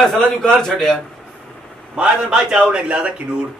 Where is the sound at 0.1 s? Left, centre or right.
Centre.